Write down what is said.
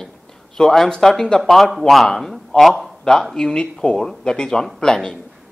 So I am starting the part 1 of the unit 4, that is on planning.